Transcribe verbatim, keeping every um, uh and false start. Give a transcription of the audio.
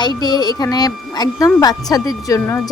সাইডে এখানে একদম বাচ্চাদের জন্য।